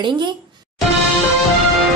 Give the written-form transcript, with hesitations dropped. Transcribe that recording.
लड़ेंगे।